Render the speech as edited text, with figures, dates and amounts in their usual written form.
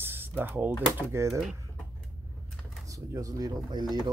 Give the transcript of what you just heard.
That hold it together. So just little by little.